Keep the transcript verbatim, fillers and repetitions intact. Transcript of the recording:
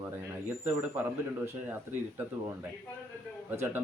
പറയുന്നത്. അയ്യത്ത് ഇവിടെ പറമ്പിലുണ്ട്, പക്ഷേ രാത്രി ഇരുട്ടത്ത് പോകണ്ടേ. അപ്പോൾ ചേട്ടൻ.